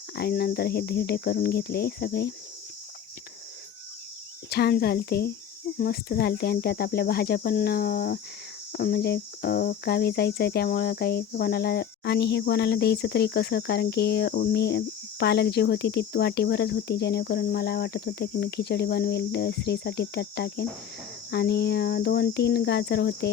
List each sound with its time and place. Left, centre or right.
0.2 s cricket: left
4.4 s cricket: left
8.7 s speech: left